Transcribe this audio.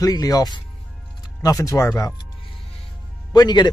Completely off, nothing to worry about. When you get it